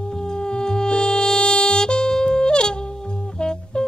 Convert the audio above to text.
(no speech)